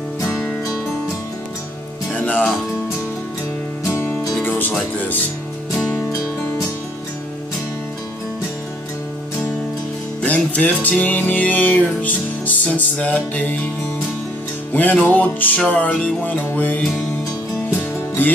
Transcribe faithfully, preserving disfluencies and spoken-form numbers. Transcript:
And uh, it goes like this. Been fifteen years since that day when old Charlie went away. The